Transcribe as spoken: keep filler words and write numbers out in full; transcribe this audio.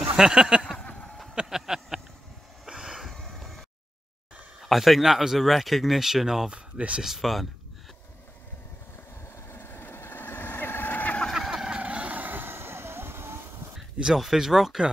I think that was a recognition of this is fun. He's off his rocker.